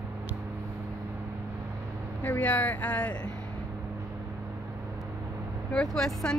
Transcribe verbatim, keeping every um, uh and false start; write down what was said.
Here we are at Northwest Sun.